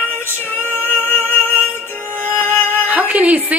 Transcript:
How can he sing?